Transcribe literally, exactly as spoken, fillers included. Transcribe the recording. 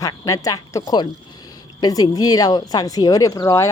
ผักนะจ๊ะทุกคน เป็นสิ่งที่เราสั่งเสียไว้เรียบร้อย